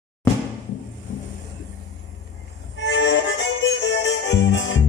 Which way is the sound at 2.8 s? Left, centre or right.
Left.